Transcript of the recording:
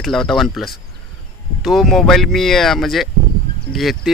घेतला होता one plus. तो मोबाईल मी म्हणजे घेते.